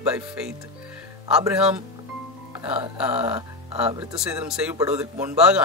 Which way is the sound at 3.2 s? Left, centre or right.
Right.